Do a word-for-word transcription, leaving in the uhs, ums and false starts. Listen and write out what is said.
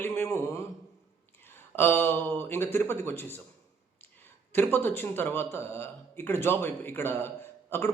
మేము ఆ, ఇంకా తిరుపతికి వచ్చేసాం. తిరుపతి వచ్చిన తర్వాత ఇక్కడ జాబ్ అయిపోయి ఇక్కడ అక్కడ.